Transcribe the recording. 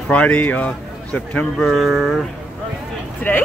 Friday, September... Today?